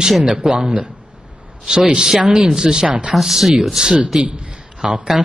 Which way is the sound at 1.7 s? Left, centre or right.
Right.